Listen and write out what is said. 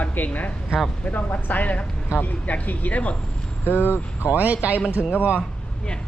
เก่งนะ ครับ ไม่ต้องวัดไซส์เลยครับ ครับ อยากขี่ขี่ได้หมด คือขอให้ใจมันถึงก็พอ เนี่ย